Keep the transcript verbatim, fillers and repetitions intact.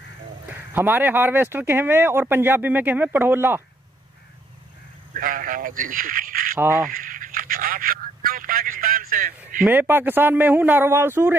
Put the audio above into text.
हमारे हार्वेस्टर के हमें और पंजाबी में के हमें पढ़ोला। हाँ हाँ जी। हाँ। आप कहाँ से हो? पाकिस्तान से? मैं पाकिस्तान में हूँ, नारोवाल सूर।